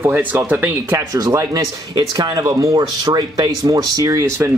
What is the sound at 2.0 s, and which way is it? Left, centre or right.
Speech, right.